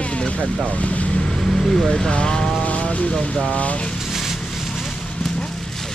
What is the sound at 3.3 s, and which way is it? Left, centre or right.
Speech, left.